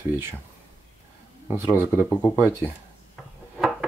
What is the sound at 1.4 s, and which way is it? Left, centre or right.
Speech, centre.